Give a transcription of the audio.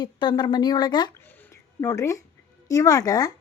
ಇತ್ತಂದ್ರೆ ಮನೆಯೊಳಗೆ ನೋಡಿರಿ. ಇವಾಗ.